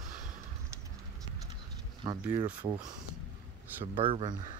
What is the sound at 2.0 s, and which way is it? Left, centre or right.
Speech, centre.